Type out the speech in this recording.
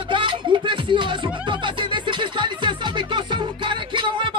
O precioso. Tô fazendo esse freestyle, cê sabe que eu sou um cara que não é.